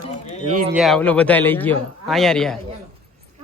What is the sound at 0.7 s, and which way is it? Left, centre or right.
Speech, centre.